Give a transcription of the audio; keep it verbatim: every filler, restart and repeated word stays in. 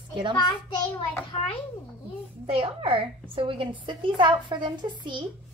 Get them. I thought they were tiny. They are. So we can sit these out for them to see.